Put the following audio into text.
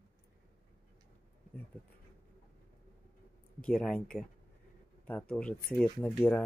Этот геранька. Та тоже цвет набирает.